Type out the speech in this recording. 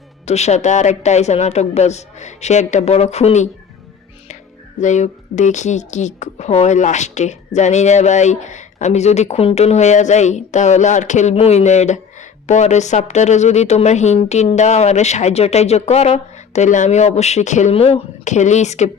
তোর সাথে আর একটা আইসা নাটকবাজ, সে একটা বড় খুনি। যাই হোক, দেখি কি হয় লাস্টে, জানি না ভাই। আমি যদি খুনটুন হইয়া যাই তাহলে আর খেলবই না এটা। পরের চ্যাপ্টারে যদি তোমরা হিন্ট টিন দাও, আমার সাহায্য টাহায্য করো, তাহলে আমি অবশ্যই খেলমু, খেলি স্কেপ।